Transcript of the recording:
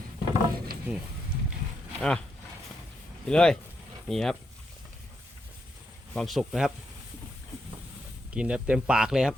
อ่ะ กินเลย นี่ครับ ความสุขนะครับ กินแบบเต็มปากเลยครับ